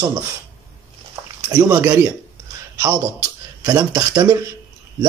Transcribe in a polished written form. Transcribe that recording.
المصنف: أيما جارية حاضت فلم تختمر.